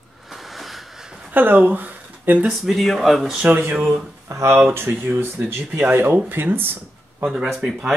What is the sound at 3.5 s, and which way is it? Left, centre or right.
Speech, right.